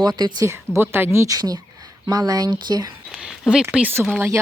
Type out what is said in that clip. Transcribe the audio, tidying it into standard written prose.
От ці ботанічні маленькі. Виписувала я.